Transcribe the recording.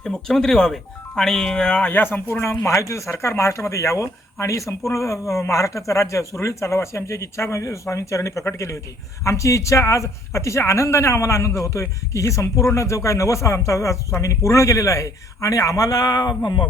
हे मुख्यमंत्री व्हावे आणि या संपूर्ण महायुतीचं सरकार महाराष्ट्रामध्ये यावं आणि संपूर्ण महाराष्ट्राचं राज्य सुरळीत चालावं अशी आमची एक इच्छा म्हणजे स्वामींचरणी प्रकट केली होती. आमची इच्छा आज अतिशय आनंदाने आम्हाला आनंद होतोय की ही संपूर्ण जो काय नवस आमचा आज स्वामींनी पूर्ण केलेला आहे आणि आम्हाला.